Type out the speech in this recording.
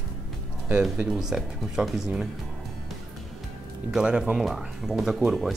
É, veio o Zap, um choquezinho, né? E galera, vamos lá. Volta da coroa.